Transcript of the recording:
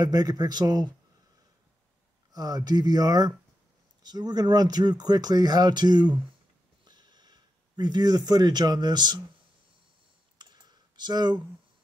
Megapixel DVR. So we're going to run through quickly how to review the footage on this. So